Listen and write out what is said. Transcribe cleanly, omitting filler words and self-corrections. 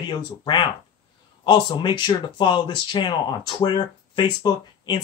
Videos around. Also, make sure to follow this channel on Twitter, Facebook,